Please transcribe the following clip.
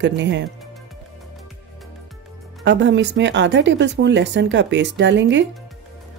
करने हैं। अब हम इसमें आधा टेबलस्पून लहसुन का पेस्ट डालेंगे।